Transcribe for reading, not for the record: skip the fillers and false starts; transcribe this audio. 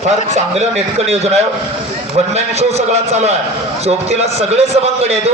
फार चांगलं नेटकं नियोजन आहे. One man show सगळा चालू आहे. सोबतीला सगळे सवंगडे आहेत.